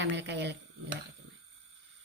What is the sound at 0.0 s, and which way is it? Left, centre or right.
Speech, right.